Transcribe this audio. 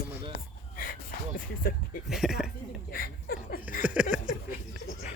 ศรีสะเกษ